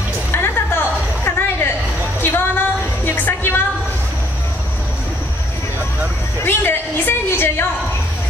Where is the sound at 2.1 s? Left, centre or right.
Left.